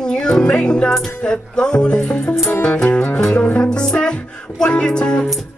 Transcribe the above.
You may not have blown it. You don't have to say what you did.